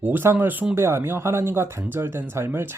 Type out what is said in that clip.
우상을 숭배하며 하나님과 단절된 삶을